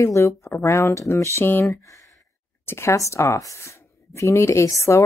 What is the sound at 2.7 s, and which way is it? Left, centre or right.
Speech, left.